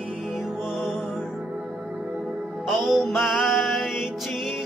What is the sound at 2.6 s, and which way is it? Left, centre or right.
Music, centre.